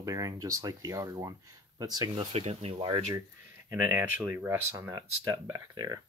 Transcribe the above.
Bearing just like the outer one, but significantly larger, and it actually rests on that step back there.